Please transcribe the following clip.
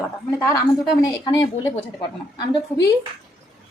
আলাদা, মানে তার আনন্দটা মানে এখানে বলে বোঝাতে পারবো না। আনন্দ খুবই।